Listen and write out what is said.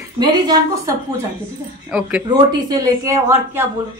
मेरी जान को सब कुछ आती है, ठीक है? ओके। रोटी से लेके और क्या बोलो।